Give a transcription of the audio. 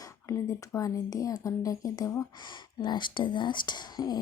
হলুদ একটু পানি দিয়ে এখন ঢেকে দেবো। লাস্টে জাস্ট।